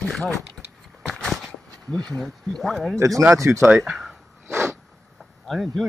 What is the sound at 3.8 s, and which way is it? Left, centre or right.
Speech, centre.